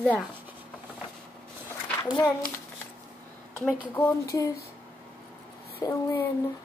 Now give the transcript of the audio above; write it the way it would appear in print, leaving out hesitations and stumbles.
That. And then, to make a golden tooth, fill in.